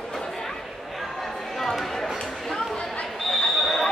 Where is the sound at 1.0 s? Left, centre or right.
Centre.